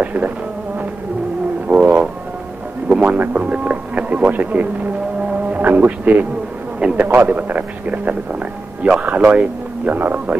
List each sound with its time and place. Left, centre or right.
0.0 s speech: right
1.7 s music: right
2.9 s a sound: centre
3.2 s speech: right